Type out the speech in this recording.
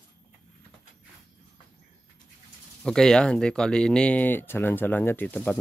Oke ya, nanti kali ini jalan-jalannya di tempat.